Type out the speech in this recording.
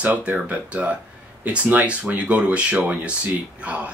Out there, but it's nice when you go to a show and you see, oh,